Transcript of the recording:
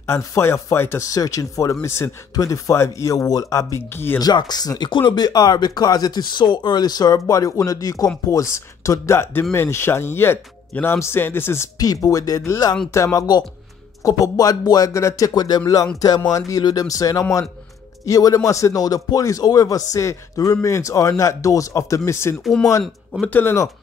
And firefighters searching for the missing 25-year-old Abigail Jackson. It couldn't be her because it is so early, so her body wouldn't decompose to that dimension yet. You know what I'm saying? This is people with dead long time ago. Couple bad boy gonna take with them long time and deal with them, saying, man. Yeah, what they must say now, the police, however, say the remains are not those of the missing woman. Let me tell you now.